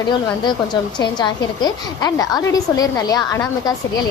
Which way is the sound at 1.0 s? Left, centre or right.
Centre.